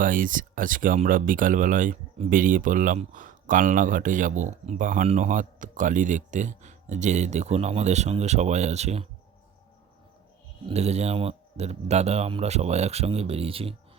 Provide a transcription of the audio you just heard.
Guys, আজকে আমরা বিকালবেলায় বেরিয়ে পড়লাম, কালনাঘাটে যাব 52 হাত কালী দেখতে। যে দেখুন আমাদের সঙ্গে সবাই আছে, দেখেছেন আমাদের দাদা, আমরা সবাই একসঙ্গে বেরিয়েছি।